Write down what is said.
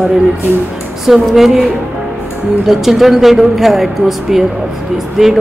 Or anything. So very the children, they don't have atmosphere of this. They